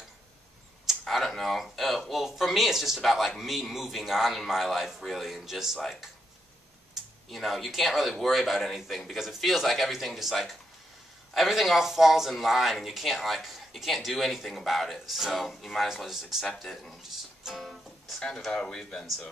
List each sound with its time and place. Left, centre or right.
1.0 s a man's voice: centre
7.2 s a man's voice: centre
16.1 s speech: centre
16.5 s speech: centre
17.1 s music: centre
18.2 s speech: centre